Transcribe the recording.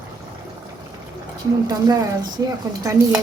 3 tumbler அரிசி கொஞ்சம் தண்ணி.